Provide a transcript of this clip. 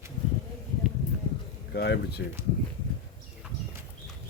കായ പിടിച്ച്.